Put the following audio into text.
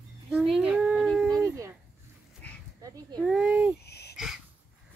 Stay here. Daddy, daddy here. Daddy here. Ay.